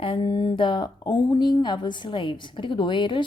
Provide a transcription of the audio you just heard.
And the owning of slaves. 그리고 노예를